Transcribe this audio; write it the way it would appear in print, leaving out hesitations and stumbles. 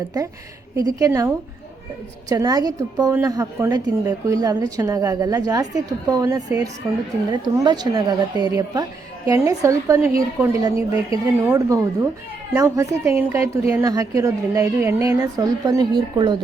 ಇದಕ್ಕೆ ನಾವು ಚೆನ್ನಾಗಿ ತುಪ್ಪವನ್ನು ಹಾಕ್ಕೊಂಡೇ ತಿನ್ನಬೇಕು, ಇಲ್ಲಾಂದರೆ ಚೆನ್ನಾಗಾಗಲ್ಲ. ಜಾಸ್ತಿ ತುಪ್ಪವನ್ನು ಸೇರಿಸ್ಕೊಂಡು ತಿಂದರೆ ತುಂಬ ಚೆನ್ನಾಗಾಗತ್ತೆ ಏರಿಯಪ್ಪ. ಎಣ್ಣೆ ಸ್ವಲ್ಪನೂ ಹೀರ್ಕೊಂಡಿಲ್ಲ, ನೀವು ಬೇಕಿದ್ದರೆ ನೋಡಬಹುದು. ನಾವು ಹಸಿ ತೆಂಗಿನಕಾಯಿ ತುರಿಯನ್ನು ಹಾಕಿರೋದ್ರಿಂದ ಇದು ಎಣ್ಣೆಯನ್ನು ಸ್ವಲ್ಪನೂ ಹೀರ್ಕೊಳ್ಳೋದಿಲ್ಲ.